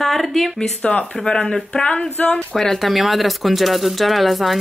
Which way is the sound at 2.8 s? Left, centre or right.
Centre.